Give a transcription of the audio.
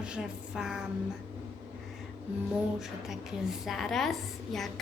Wam może tak zaraz, jak.